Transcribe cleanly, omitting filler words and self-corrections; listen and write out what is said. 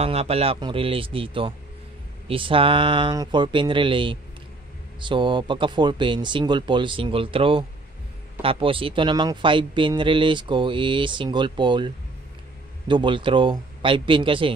Nga pala akong relays dito. Isang 4 pin relay. So pagka 4 pin, single pole, single throw. Tapos ito namang 5 pin relays ko is single pole, double throw. 5 pin kasi.